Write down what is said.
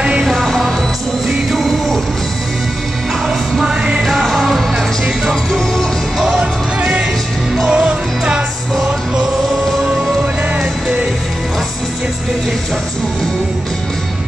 Haut, so wie du auf meiner Haut, da steht doch du und ich und das Wort unendlich. Was ist jetzt mit dem Tattoo?